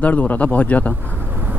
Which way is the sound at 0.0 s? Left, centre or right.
Left.